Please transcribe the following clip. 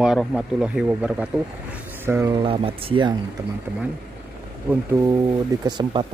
Warahmatullahi wabarakatuh. Selamat siang teman-teman. Untuk di kesempatan